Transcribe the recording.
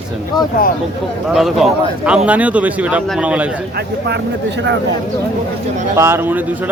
বাজার কম, আমদানিও তো বেশি, বেটা মনে হয় লাগছে। পার মনে 200 টাকা। পার মনে 200।